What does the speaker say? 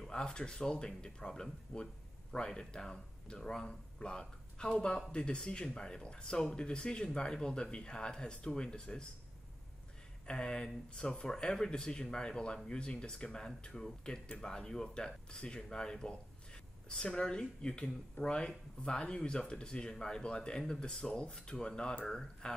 After solving the problem, would write it down in the run log. How about the decision variable? So the decision variable that we had has two indices. And so for every decision variable, I'm using this command to get the value of that decision variable. Similarly, you can write values of the decision variable at the end of the solve to another.